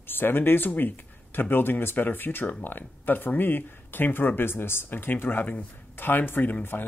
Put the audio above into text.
7 days a week to building this better future of mine that for me came through a business and came through having time freedom and